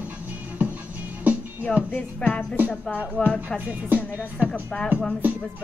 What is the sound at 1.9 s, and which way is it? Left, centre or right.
Music, left.